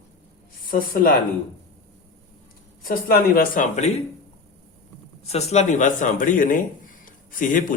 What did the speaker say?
સસલાની. સસલાની વાત સાંભળી અને સિંહે.